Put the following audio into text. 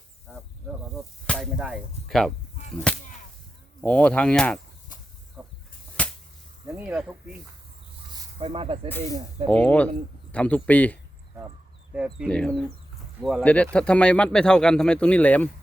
ครับแล้วก็รถไปไม่ได้ ครับ โอ้ทางยาก อย่างนี้แหละทุกปี ไปมาก็เสร็จเองอะแต่ โอ้ ปีนี้มัน ทำทุกปี ครับ แต่ปีนี้มันบัวอะไร เดี๋ยวทำไมมัดไม่เท่ากันทำไมตรงนี้แหลม